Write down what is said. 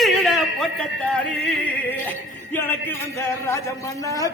போட்ட தாரி எனக்கு வந்த ராஜமன்னா.